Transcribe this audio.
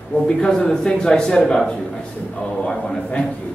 Well, because of the things I said about you. I said, oh, I want to thank you.